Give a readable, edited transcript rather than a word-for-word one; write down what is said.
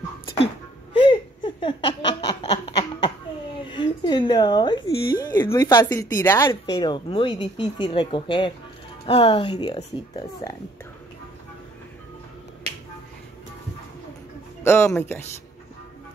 No, sí, es muy fácil tirar, pero muy difícil recoger. Ay, Diosito santo. Oh my gosh.